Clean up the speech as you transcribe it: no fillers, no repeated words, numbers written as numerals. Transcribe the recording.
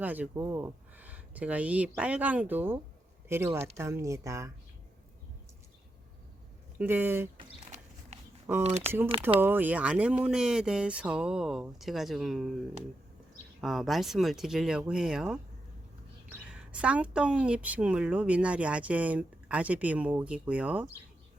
가지고 제가 이 빨강도 데려왔답니다. 근데 지금부터 이 아네모네에 대해서 제가 좀 말씀을 드리려고 해요. 쌍떡잎 식물로 미나리 아제비목이고요.